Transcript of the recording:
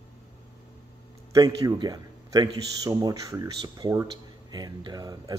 Thank you again. Thank you so much for your support. And as